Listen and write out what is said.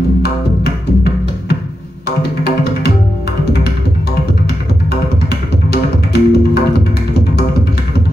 (no speech)